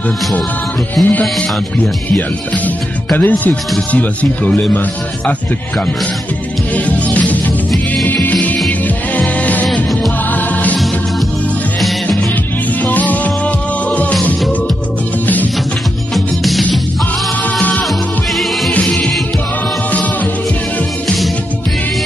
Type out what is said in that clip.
And tall, profunda, amplia y alta. Cadencia expresiva sin problema, Aztec Camera.